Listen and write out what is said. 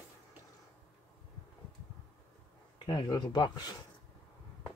Okay, little box.